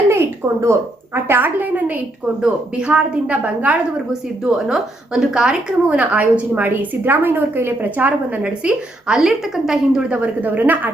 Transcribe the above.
ಇಟ್ಕೊಂಡು, ಆ tag line ಅನ್ನೇ ಇಟ್ಕೊಂಡು ಬಿಹಾರದಿಂದ ಬಂಗಾಳದವರೆಗೂ ಸಿದ್ದು ಅನ್ನೋ ಒಂದು ಕಾರ್ಯಕ್ರಮವನ್ನ ಆಯೋಜನೆ ಮಾಡಿ ಸಿದ್ದರಾಮಯ್ಯನವ್ರ ಕೈಲಿ ಪ್ರಚಾರವನ್ನ ನಡೆಸಿ ಅಲ್ಲಿರ್ತಕ್ಕಂಥ ಹಿಂದುಳಿದ ವರ್ಗದವರನ್ನ.